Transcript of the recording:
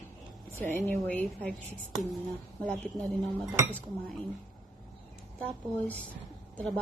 So anyway, 5:16 na. Malapit na rin ako matapos kumain. Tapos, trabaho.